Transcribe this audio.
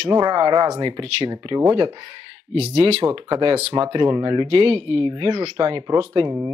Ну, разные причины приводят. И здесь вот, когда я смотрю на людей и вижу, что они просто